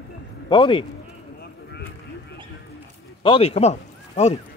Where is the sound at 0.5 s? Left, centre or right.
Centre.